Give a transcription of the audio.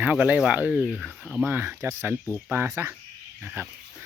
เฮาก็เลยว่า เออ เอามาจัดสรรปลูกป่าซะนะครับ